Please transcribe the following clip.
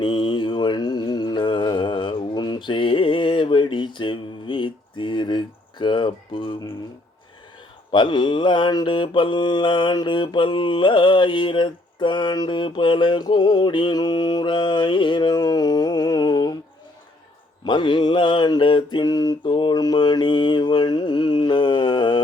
வண்ணா உன் சேவடி செவ்வி திருக்காப்பு. பல்லாண்டு பல்லாண்டு பல்லாயிரத்தாண்டு பல கோடி நூறாயிரம் மல்லாண்ட தின் தோள்மணி வண்ணா.